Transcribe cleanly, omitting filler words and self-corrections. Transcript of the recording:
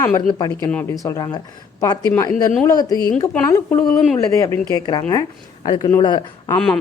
அமர்ந்து படிக்கணும் அப்படின்னு சொல்கிறாங்க. பாத்திமா, இந்த நூலகத்துக்கு எங்கே போனாலும் குளுகுளுன்னு உள்ளதே அப்படின்னு கேட்குறாங்க. அதுக்கு நூலக, ஆமாம்.